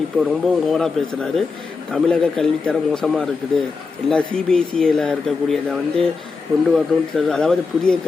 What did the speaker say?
இப்போ ரொம்பவும் ஓவராக பேசுகிறாரு. தமிழக கல்வித்தரம் மோசமாக இருக்குது, எல்லா சிபிஎஸ்சியில் இருக்கக்கூடியதை வந்து கொண்டு வரணும்னு, அதாவது புதிய